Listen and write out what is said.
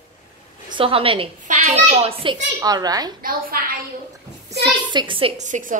So how many? 5. 2, 4, 6. All right. Đâu 5. 6, 6, 6, 6.